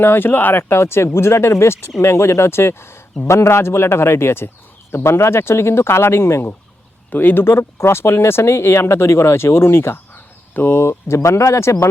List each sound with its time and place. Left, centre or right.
0.0 s speech: left
0.7 s speech: left
7.1 s speech: left
7.4 s speech: left
10.8 s speech: left